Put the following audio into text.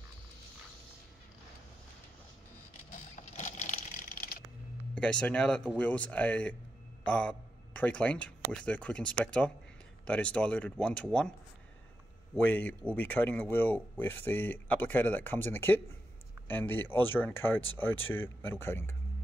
Okay, so now that the wheels are pre-cleaned with the Quick Inspector that is diluted 1-to-1, we will be coating the wheel with the applicator that comes in the kit and the Austin Coats O2 metal coating.